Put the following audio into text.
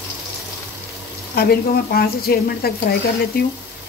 अब इनको मैं 5 से 6 मिनट तक फ्राई कर लेती हूँ।